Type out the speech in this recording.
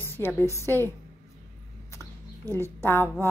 Esse ABC, ele tava.